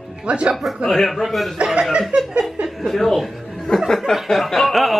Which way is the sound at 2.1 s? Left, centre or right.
Right.